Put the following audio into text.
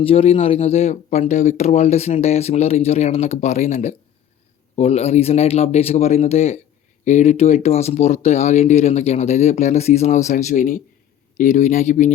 Injury എന്ന് പറയുന്നത് പണ്ട് വിക്ടർ വാൾഡസിനുണ്ടായ സിമിലർ ഇഞ്ചുറി ആണെന്നൊക്കെ പറയുന്നുണ്ട്. അപ്പോൾ റീസെന്റ് ആയിട്ടുള്ള അപ്ഡേറ്റ്സ് ഒക്കെ പറയുന്നത് 7 to 8 മാസം പുറത്ത് ആകേണ്ടി വരും എന്നൊക്കെയാണ്. അതായത് പ്ലെയറിന്റെ സീസൺ അവസാനിച്ചു, ഇനി ഈ ഒരു ഇനാക്കി.